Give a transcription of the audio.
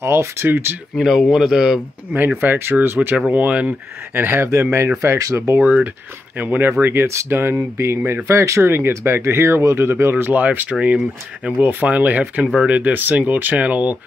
off to, you know, one of the manufacturers, whichever one, and have them manufacture the board. And whenever it gets done being manufactured and gets back to here, we'll do the builder's live stream, and we'll finally have converted this single channel.